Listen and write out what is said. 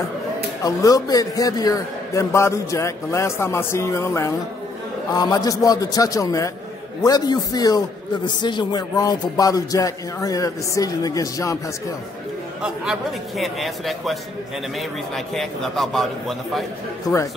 A little bit heavier than Badou Jack the last time I seen you in Atlanta. I just wanted to touch on that. Where do you feel the decision went wrong for Badou Jack in earning that decision against Jean Pascal? I really can't answer that question, and the main reason I can't because I thought Badou won the fight. Correct.